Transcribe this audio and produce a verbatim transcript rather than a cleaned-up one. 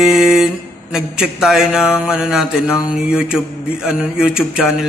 Nag-check tayo ng ano natin, ng YouTube, ano, YouTube channel.